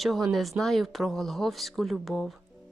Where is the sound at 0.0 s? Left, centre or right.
Centre.